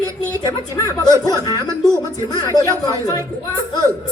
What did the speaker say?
นี่แต่มันสิมาบ่ เออ โทรหามันดู มันสิมาบ่ เกี่ยว จักหน่อย เขาซอยกูว่า เออ